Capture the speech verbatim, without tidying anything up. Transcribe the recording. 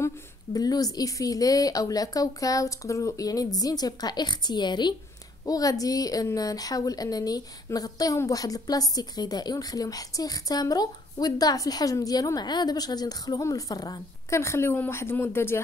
باللوز effilé أو لا كاوكاو، تقدروا يعني التزيين تيبقى اختياري. وغادي نحاول انني نغطيهم بواحد البلاستيك غذائي ونخليهم حتى يختمروا ويتضاعف الحجم ديالهم، عاد باش غادي ندخلوهم للفران. كنخليوهم واحد المدة ديال.